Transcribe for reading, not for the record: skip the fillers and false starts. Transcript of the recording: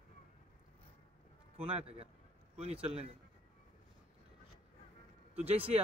Phone आया था क्या? कोई नहीं, चलने देना। तो जैसे।